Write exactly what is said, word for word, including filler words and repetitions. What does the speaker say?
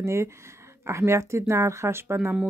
Аҳамияти нархаш ба намуд.